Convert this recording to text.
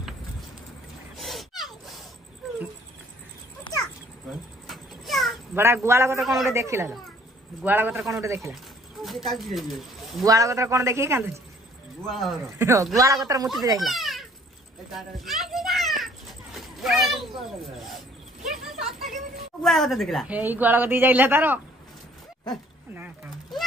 ବଡ଼ା ଗୁଆଳ କଥା କଣ ଗୋଟେ ଦେଖିଲା ତ? ଗୁଆଳ କଥା କଣ ଗୋଟେ ଦେଖିଲା? ଗୁଆଳ କଥା କଣ ଦେଖିକି କାନ୍ଦୁଛି? ଗୁଆଳ କତରେ ମୁତି ଯାଇଥିଲା। ଗୁଆଳ କଥା ଦେଖିଲା। ଏଇ ଗୁଆଳ କତିକି ଯାଇଥିଲା ତାର। ନା।